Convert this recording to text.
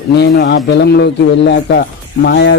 నేను ఆ బిలంలోకి వెళ్ళాక మాయా.